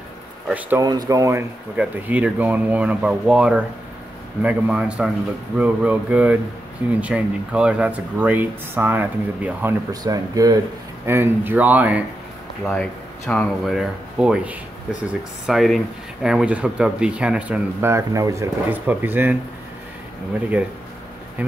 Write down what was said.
Our stone's going. We got the heater going, warming up our water. Megamind starting to look real, real good. It's even changing colors. That's a great sign. I think it'll be 100% good. And drying like Chong over there. Boy, this is exciting. And we just hooked up the canister in the back, and now we just gotta put these puppies in. And we're gonna get it.